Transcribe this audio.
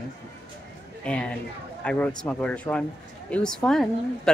And I rode Smuggler's Run. It was fun, but